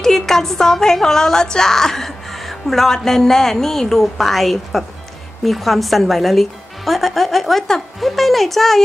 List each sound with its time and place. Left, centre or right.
0.0 s a woman's voice: centre